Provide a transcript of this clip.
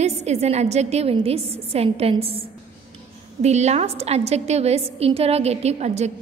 This is an adjective in this sentence. The last adjective is interrogative adjective.